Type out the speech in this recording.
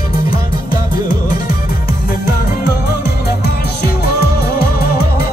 간다면 내 마음 너무나 아쉬워.